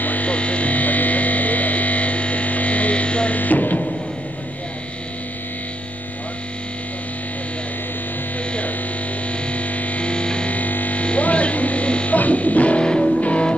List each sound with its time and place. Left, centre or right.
0.0 s music: left
0.3 s music: left
3.3 s music: left
8.5 s hum: left
9.3 s music: left
10.5 s music: left
11.1 s electric shaver: left
12.2 s music: left
12.8 s music: left